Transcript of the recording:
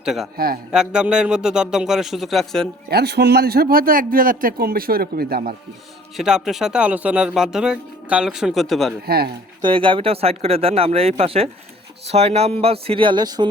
টাকা। হ্যাঁ। একদম না, এর মধ্যে দরদাম করার সুযোগ রাখছেন? এর সম্মান হিসেবে হয়তো 1-2 হাজার টাকা কম বেশি ওইরকমই দাম আর কি। সেটা আপনার সাথে আলোচনার মাধ্যমে কালেকশন করতে পারবে। হ্যাঁ হ্যাঁ। তো এই গাভিটাও সাইড করে দেন। আমরা এই পাশে 6 নাম্বার সিরিয়ালে।